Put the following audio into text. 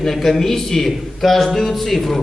Комиссии каждую цифру.